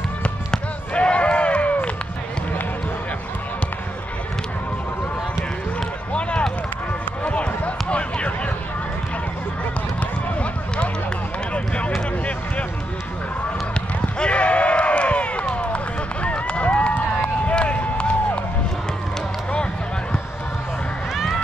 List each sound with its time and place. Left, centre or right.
0.5 s basketball bounce: left
7.2 s basketball bounce: left
11.5 s run: left
14.2 s run: left
19.5 s a sound: left